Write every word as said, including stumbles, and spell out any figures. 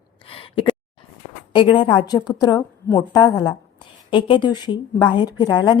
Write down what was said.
इकडे इकडे राजपुत्र मोठा झाला. एके दिवशी बाहेर फिरायला.